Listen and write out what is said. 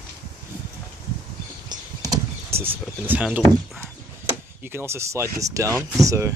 Just open this handle. You can also slide this down, so